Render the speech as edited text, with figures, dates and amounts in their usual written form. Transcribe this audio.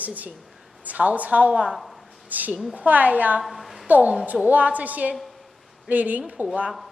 事情，曹操啊、秦桧呀、董卓啊这些，李林甫啊。